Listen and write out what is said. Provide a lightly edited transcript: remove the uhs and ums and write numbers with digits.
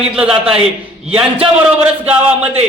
सांगितलं जात आहे. यांच्याबरोबरच गावामध्ये.